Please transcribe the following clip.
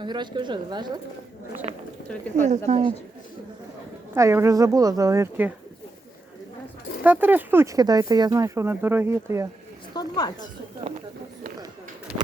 Огірочки вже зважили? Чи ви підходите Я знаю. А я вже забула за огірки. Та три штучки дайте, я знаю, що вони дорогі, то я. 120.